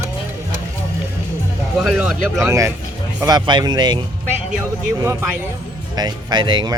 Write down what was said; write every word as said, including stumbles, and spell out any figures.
ว่าหลอดเรียบร้อย ทำงาน เพราะว่าไฟมันแรง แปะเดียวเมื่อกี้ว่าไปแล้ว ไฟไฟแรงมาก